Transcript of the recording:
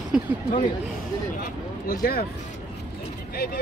Tony, what's Gaff?